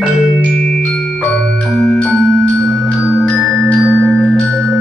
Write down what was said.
(no speech)